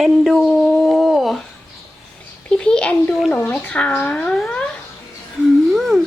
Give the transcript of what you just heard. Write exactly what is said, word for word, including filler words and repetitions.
อ็นดู พี่พี่ๆเอ็นดูหนูไหมคะ อืม